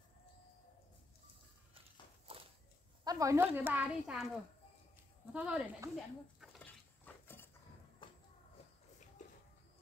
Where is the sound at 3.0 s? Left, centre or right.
Centre.